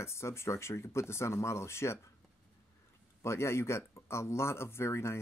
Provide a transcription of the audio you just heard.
Substructure. You can put this on a model ship. But yeah, you've got a lot of very nice.